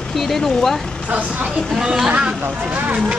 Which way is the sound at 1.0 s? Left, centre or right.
Right.